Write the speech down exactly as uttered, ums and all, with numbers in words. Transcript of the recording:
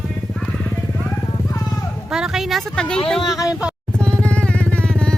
Para kayo nasa Tagaytay. Ayaw nga kami pa.